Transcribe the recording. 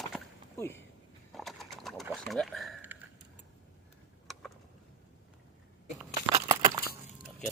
Uy, lumabas na nga. Akyat.